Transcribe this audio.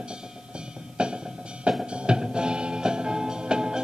(no speech)